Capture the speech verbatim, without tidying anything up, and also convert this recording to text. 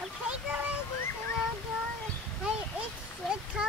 It's.